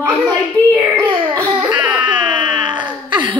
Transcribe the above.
On my beard.